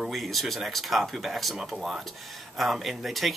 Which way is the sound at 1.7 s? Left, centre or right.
Centre.